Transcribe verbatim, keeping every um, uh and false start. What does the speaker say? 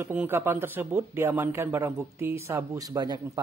Pengungkapan tersebut diamankan barang bukti sabu sebanyak empat.